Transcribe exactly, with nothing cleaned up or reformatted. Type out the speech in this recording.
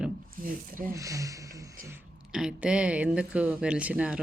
అయితే ఎందుకు పిలిచినారు?